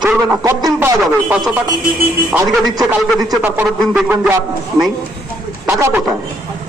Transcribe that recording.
চলবে না। কতদিন পাওয়া যাবে 500 টাকা? আজকে দিচ্ছে, কালকে দিচ্ছে, তারপরের দিন দেখবেন যে আর নেই। টাকা কোথায়?